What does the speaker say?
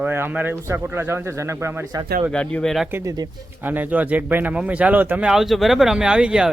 હવે અમારે ઉષા કોટડા જવાનું છે. જનકભાઈ અમારી સાથે. હવે ગાડીઓ બે રાખી દીધી અને જો જેકભાઈના મમ્મી, ચાલો તમે આવજો, બરાબર? અમે આવી ગયા.